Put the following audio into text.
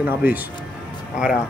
Να μπεις. Άρα.